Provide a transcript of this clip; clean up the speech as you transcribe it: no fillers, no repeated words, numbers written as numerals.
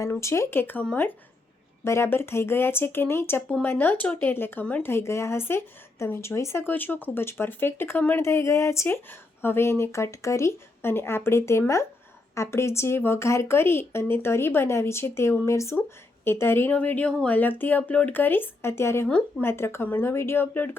છે કે ખમણ બરાબર થઈ ગયા છે કે નહીં. ચપ્પુમાં ન ચોટે એટલે ખમણ થઈ ગયા હશે. તમે જોઈ શકો છો, ખૂબ જ પરફેક્ટ ખમણ થઈ ગયા છે. હવે એને કટ કરી અને આપણે તેમાં આપણે જે વઘાર કરી અને તરી બનાવી છે તે ઉમેરશું. એ તરીનો વિડીયો હું અલગથી અપલોડ કરીશ. અત્યારે હું માત્ર ખમણનો વિડીયો અપલોડ.